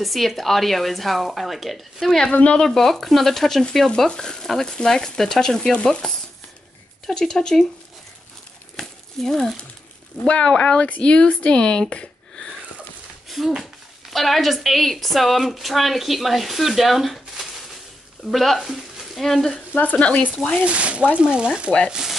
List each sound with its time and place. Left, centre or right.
0.0 s a woman's voice: centre
2.0 s speech: centre
8.7 s a sound: centre
10.2 s speech: left
13.4 s a woman's voice: centre
18.6 s sizzle: centre
19.5 s speech: left
20.6 s speech: right
21.7 s sizzle: centre